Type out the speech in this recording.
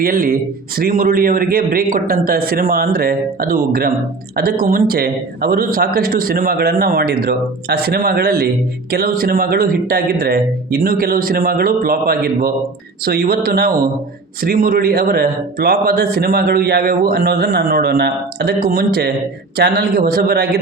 ಯಲ್ಲಿ ಶ್ರೀಮುರಳಿಯವರಿಗೆ ಬ್ರೇಕ್ ಕೊಟ್ಟಂಥ ಸಿನಿಮಾ ಅಂದರೆ ಅದು ಉಗ್ರಂ. ಅದಕ್ಕೂ ಮುಂಚೆ ಅವರು ಸಾಕಷ್ಟು ಸಿನಿಮಾಗಳನ್ನು ಮಾಡಿದರು. ಆ ಸಿನಿಮಾಗಳಲ್ಲಿ ಕೆಲವು ಸಿನಿಮಾಗಳು ಹಿಟ್ಟಾಗಿದ್ದರೆ ಇನ್ನೂ ಕೆಲವು ಸಿನಿಮಾಗಳು ಫ್ಲಾಪ್ ಆಗಿದ್ವು. ಸೊ ಇವತ್ತು ನಾವು ಶ್ರೀಮುರಳಿ ಅವರ ಫ್ಲಾಪ್ ಆದ ಸಿನಿಮಾಗಳು ಯಾವ್ಯಾವು ಅನ್ನೋದನ್ನು ನೋಡೋಣ. ಅದಕ್ಕೂ ಮುಂಚೆ ಚಾನಲ್ಗೆ ಹೊಸಬರಾಗಿ.